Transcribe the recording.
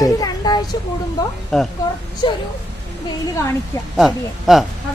രണ്ടാഴ്ച കൂടുമ്പോ കുറച്ചൊരു വെയിൽ കാണിക്കുക ചെടിയെ.